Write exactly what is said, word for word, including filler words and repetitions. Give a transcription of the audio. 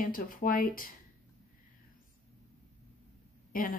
Hint of white and